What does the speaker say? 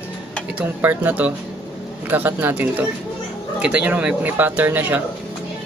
Itong part na to, ika-cut natin to. Kita nyo naman, may pattern na siya.